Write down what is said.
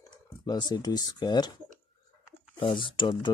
plus a two square plus dot dot.